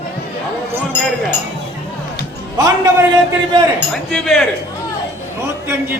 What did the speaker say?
அவங்க 100 பேருங்க. பாண்டவர்கள் எத்தனை பேரு? 5 பேரு. 105.